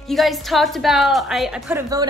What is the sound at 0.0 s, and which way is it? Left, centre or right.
A woman's voice, centre.